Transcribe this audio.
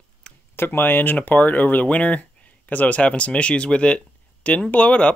Took my engine apart over the winter because I was having some issues with it. Didn't blow it up.